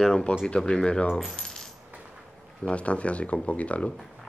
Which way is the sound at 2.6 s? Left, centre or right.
Left.